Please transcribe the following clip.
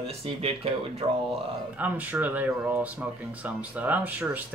That Steve Ditko would draw. I'm sure they were all smoking some stuff. I'm sure.